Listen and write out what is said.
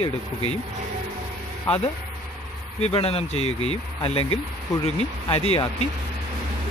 എടുക്കുകയും അത് വിപണനം ചെയ്യുകയും അല്ലെങ്കിൽ പുഴുങ്ങി അരിയാക്കി.